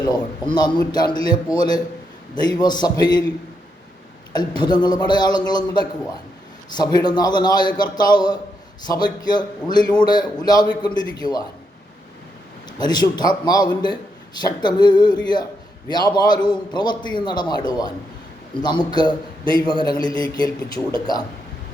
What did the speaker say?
Lord. ഒന്നാം നൂറ്റാണ്ടിലെ പോലെ ദൈവസഭയിൽ അത്ഭുതങ്ങളും അടയാളങ്ങളും നടക്കുവാൻ, സഭയുടെ നാഥനായ കർത്താവ് സഭയ്ക്ക് ഉള്ളിലൂടെ ഉലാവിക്കൊണ്ടിരിക്കുവാൻ, പരിശുദ്ധാത്മാവിന്റെ ശക്തമേറിയ വ്യാപാരവും പ്രവൃത്തിയും നടമാടുവാൻ നമുക്ക് ദൈവകരങ്ങളിലേക്ക് ഏൽപ്പിച്ചു കൊടുക്കാം.